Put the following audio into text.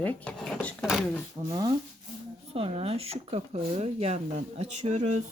Çıkarıyoruz bunu. Sonra şu kapağı yandan açıyoruz.